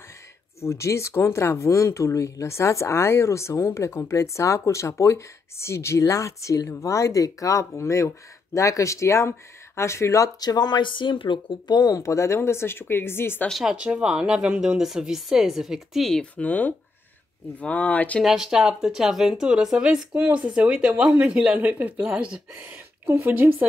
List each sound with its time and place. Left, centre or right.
0.7 s speech: left
9.8 s speech: left
11.9 s speech: left
12.4 s speech: left
13.7 s speech: centre
16.3 s speech: left
18.2 s speech: centre
20.2 s speech: right
21.5 s speech: right
22.0 s speech: centre
23.0 s speech: right
23.3 s speech: right